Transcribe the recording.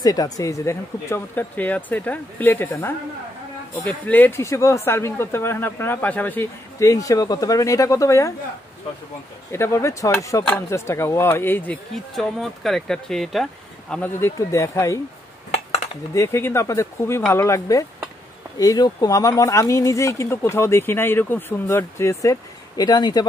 Set আছে, এই যে দেখেন খুব চমৎকার ট্রে আছে, এটা প্লেট, এটা না? ওকে, প্লেট হিসেবেও সার্ভিং করতে পারেন আপনারা, পাশাপাশি ট্রে হিসেবেও করতে পারবেন। এটা কত ভাইয়া? 650। এটা পড়বে 650 টাকা। ওয়াও, এই যে কি চমৎকার একটা ট্রে এটা, আমরা যদি একটু দেখাই, এই যে দেখে কিন্তু আপনাদের খুবই ভালো লাগবে। এইরকম আমার মন, আমি নিজেই কিন্তু কোথাও দেখি না এরকম সুন্দর ট্রে সেট, এটা নিতে পারেন।